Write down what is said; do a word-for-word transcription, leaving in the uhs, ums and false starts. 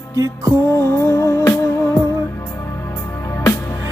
Get caught.